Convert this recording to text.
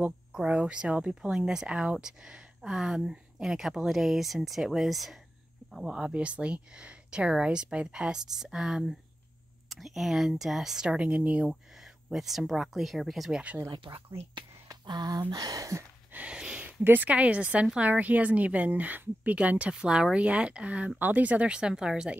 Will grow, so I'll be pulling this out in a couple of days since it was, well, obviously terrorized by the pests, and starting anew with some broccoli here because we actually like broccoli. This guy is a sunflower. He hasn't even begun to flower yet. All these other sunflowers that